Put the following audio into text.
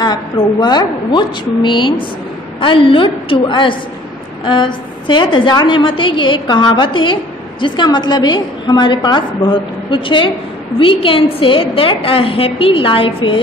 A proverb which means a lot to us. सेहत हज़ार नेमत है, ये एक कहावत है जिसका मतलब है हमारे पास बहुत कुछ है। We can say that a happy life.